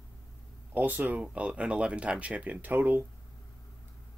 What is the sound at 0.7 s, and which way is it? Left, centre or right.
Speech, right.